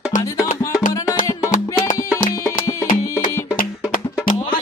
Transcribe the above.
அதுதான் கொரோனா என்னும் பேய்.